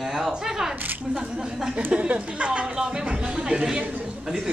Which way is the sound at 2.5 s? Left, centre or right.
Right.